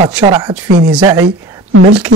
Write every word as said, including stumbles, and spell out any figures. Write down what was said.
قد شرعت في نزاع ملكية.